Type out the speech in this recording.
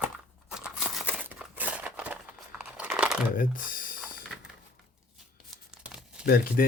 Evet. Belki de.